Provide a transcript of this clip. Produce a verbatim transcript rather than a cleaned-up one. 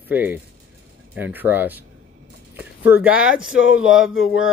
Faith and trust. For God so loved the world.